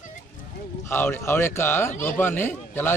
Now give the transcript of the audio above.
ఆవిడ యొక్క రూపాన్ని ఎలా